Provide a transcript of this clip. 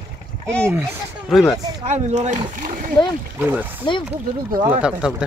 রুই মাছ। রুই মাছ। না, থাক থাক।